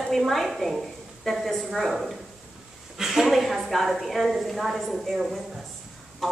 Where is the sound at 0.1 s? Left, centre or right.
Centre.